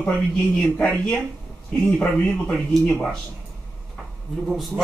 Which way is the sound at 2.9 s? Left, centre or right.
Centre.